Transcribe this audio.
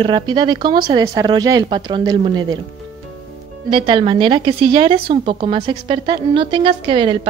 Rápida de cómo se desarrolla el patrón del monedero. De tal manera que si ya eres un poco más experta, no tengas que ver el